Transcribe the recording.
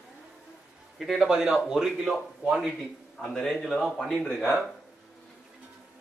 கிட்டத்தட்ட பார்த்தீங்கன்னா 1 kilo quantity அந்த ரேஞ்சில் தான் பண்ணிட்டு இருக்கேன்.